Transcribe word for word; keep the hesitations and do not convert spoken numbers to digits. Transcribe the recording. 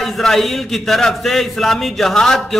Israel की तरफ से इस्लामी जहाद के।